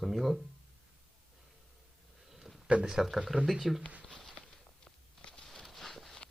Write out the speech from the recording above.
Зрозуміло. 50 кредитів.